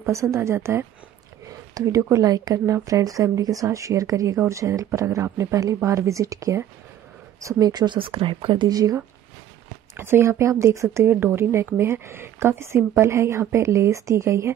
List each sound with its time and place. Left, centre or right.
0.0 s a woman's voice: right
2.0 s speech: right
2.2 s a woman's voice: right
2.6 s speech: right
4.5 s speech: right
8.6 s speech: right
9.9 s a woman's voice: right
11.1 s a woman's voice: right